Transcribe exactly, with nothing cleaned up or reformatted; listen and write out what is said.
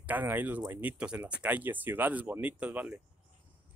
Cagan ahí los guainitos en las calles, ciudades bonitas, vale.